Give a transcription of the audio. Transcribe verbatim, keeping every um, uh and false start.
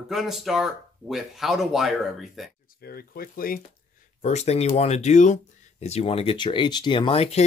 We're gonna start with how to wire everything. Very quickly. First thing you wanna do is you wanna get your H D M I cable.